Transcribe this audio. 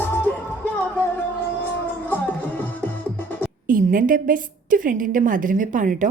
ഇന്നെന്റെ ബെസ്റ്റ് ഫ്രണ്ടിന്റെ മധുരം വെപ്പാണ് കേട്ടോ.